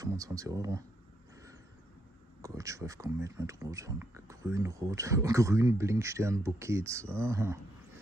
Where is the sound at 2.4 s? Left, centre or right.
Centre.